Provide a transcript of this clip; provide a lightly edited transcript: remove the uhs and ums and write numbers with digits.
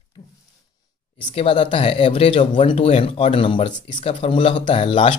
इसके बाद आता है average of 1 to n odd numbers। इसका फॉर्मूला होता है लास्ट।